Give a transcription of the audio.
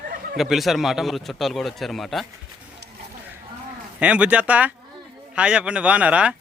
ఇంకా పిలిచారన్నమాట. ఊరు చుట్టాలు కూడా వచ్చారన్నమాట. ఏం బుజ్జత్త, హాయ్ చెప్పండి, బాగున్నారా?